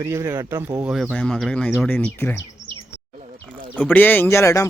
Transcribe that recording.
பெரிய பெரிய கட்டம் போகவே பயமாக கிடக்கு. நான் இதோடய நிற்கிறேன். இப்படியே இஞ்சால இடம்.